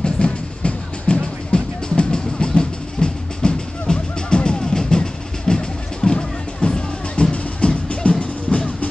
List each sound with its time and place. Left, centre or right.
0.0 s music: left